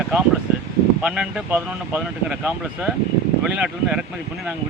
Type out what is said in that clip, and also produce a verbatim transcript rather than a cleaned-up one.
Complex பன்னெண்டு பதினொன்று பதினெட்டுங்கிற காம்ப்ளெக்ஸை வெளிநாட்டிலேருந்து இறக்குமதி பண்ணி நாங்கள்.